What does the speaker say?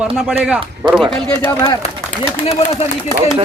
भरना पड़ेगा। बरोबर। निकल के जा बाहर। ये क्यों नहीं बोला सर? ये किसका?